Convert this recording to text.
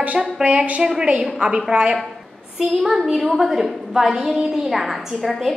പ്രേക്ഷകരുടെയും അഭിപ്രായം. സിനിമ നിരൂപകരും വലിയ രീതിയിലാണ് ചിത്രത്തെ